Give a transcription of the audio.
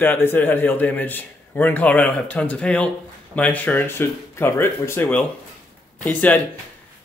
That they said it had hail damage. We're in Colorado, have tons of hail. My insurance should cover it, which they will. He said,